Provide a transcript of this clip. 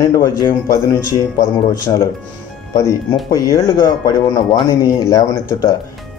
12వ అధ్యాయం 10 నుంచి 13 వచనాలు. 10. 30 ఏళ్లుగా పడి ఉన్న వాణిని లేవనెత్తుట.